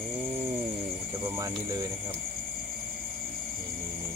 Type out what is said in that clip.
จะประมาณนี้เลยนะครับ นี่